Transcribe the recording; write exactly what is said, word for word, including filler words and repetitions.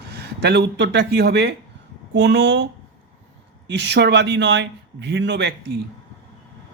তাহলে উত্তরটা কি হবে? কোনো ঈশ্বরবাদী নয়, ঘৃণ্য ব্যক্তি।